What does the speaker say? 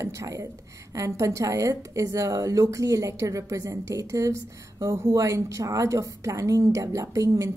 Panchayat. And Panchayat is a locally elected representatives who are in charge of planning, developing,